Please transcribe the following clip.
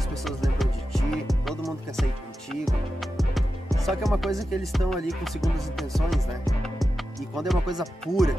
As pessoas lembram de ti, todo mundo quer sair contigo. Só que é uma coisa que eles estão ali com segundas intenções, né? E quando é uma coisa pura,